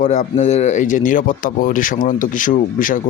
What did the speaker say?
আপনাদের এই যে নিরাপত্তা প্রহরী সংক্রান্ত কিছু বিষয়।